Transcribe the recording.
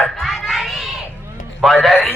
बाजारी.